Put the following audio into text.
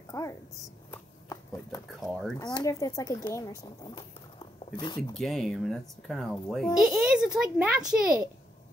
Cards. Wait, they're cards? I wonder if it's like a game or something. If it's a game, that's kind of a waste. It is! It's like match it!